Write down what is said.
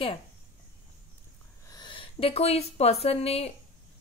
है। देखो, इस पर्सन ने